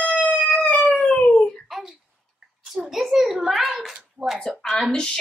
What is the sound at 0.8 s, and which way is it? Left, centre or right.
Dog, left.